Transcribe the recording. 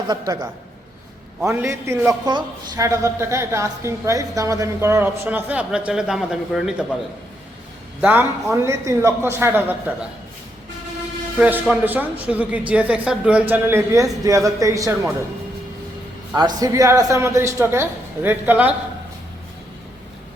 হাজার টাকা, অনলি 3,60,000 টাকা। এটা আস্কিং প্রাইস, দামাদামি করার অপশন আছে, আপনার চাইলে দামাদামি করে নিতে পারেন। দাম অনলি 3,60,000 টাকা। Fresh condition Suzuki GSXR dual channel ABS, 2023-এর model. আর সিবিআর আছে আমাদের স্টকে, রেড কালার।